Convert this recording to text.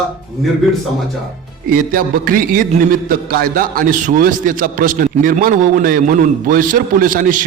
निर्भीड समाचार. येत्या बकरी ईद निमित्त कायदा आणि सुव्यवस्थेचा प्रश्न निर्माण होऊ नये म्हणून बोईसर पोलिसांनी.